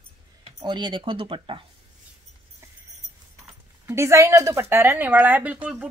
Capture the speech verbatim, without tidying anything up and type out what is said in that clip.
और ये देखो दुपट्टा, डिजाइनर दुपट्टा रहने वाला है बिल्कुल।